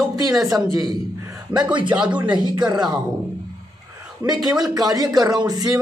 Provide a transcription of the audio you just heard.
युक्ति न समझे। मैं कोई जादू नहीं कर रहा हूं, मैं केवल कार्य कर रहा हूं, सेवा।